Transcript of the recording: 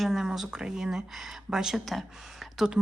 Женемо з України. Бачите, тут.